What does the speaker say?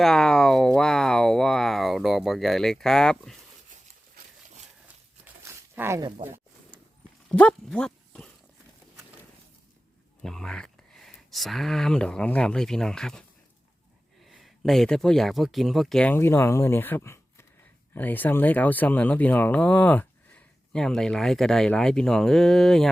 ว้าวว้าวว้าวดอกบักใหญ่เลยครับ ใช่เลยบ่ วับวับ น้ำหมาก สามดอกงามๆเลยพี่น้องครับ ได้แต่พ่ออยากพ่อกินพ่อแกงพี่น้องมื้อนี้ครับ อะไรซ้ำได้ก็เอาซ้ำนั่นเนาะพี่น้องเนาะ ยามได้หลายก็ได้หลายพี่น้องเอ้ย